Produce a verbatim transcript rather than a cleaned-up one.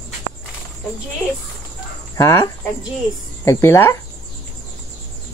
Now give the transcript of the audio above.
Tag-Gis. Ha? Tag-Gis. Tagpila?